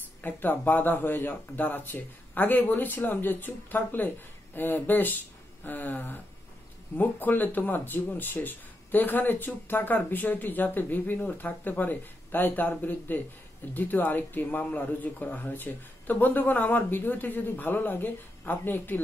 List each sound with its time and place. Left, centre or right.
0.2 s speech: left